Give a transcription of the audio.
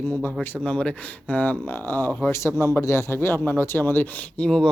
Imo বা WhatsApp নাম্বারে WhatsApp number দেওয়া থাকবে। আপনারা হচ্ছে আমাদের ইমো বা।